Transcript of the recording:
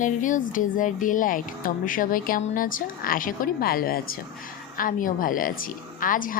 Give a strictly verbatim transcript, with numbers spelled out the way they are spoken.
Reuse dessert Deloitte. তোমরা সবাই কেমন আছো? আশা করি ভালো আছো। আমিও ভালো আছি। আজ।